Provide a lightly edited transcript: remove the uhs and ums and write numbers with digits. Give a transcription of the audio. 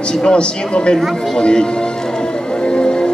Sino haciéndome el último de ellos.